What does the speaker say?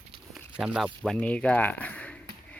สำหรับวันนี้ก็